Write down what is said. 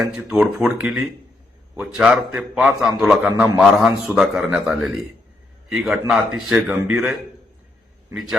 तोडफोड केली व 4 ते 5 आंदोलकांना मारहाण सुद्धा करण्यात आलेली आहे. ही घटना अतिशय गंभीर आहे. मी.